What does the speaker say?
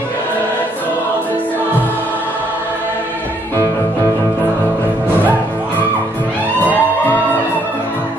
(no speech)